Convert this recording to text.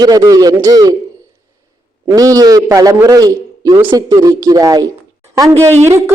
என்று நீயே பலமுறை யோசித்திருக்கிறாய். அங்கே இருக்கும்.